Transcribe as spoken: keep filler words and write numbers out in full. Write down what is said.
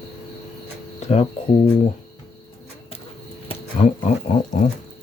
จับคู่ เอาเอาเอาเอา